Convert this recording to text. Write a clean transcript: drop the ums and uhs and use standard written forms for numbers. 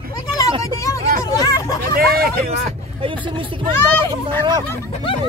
May kalaban niya yan, magkaturuan. Ayusin mo yung stick mo. Tayo sa harap.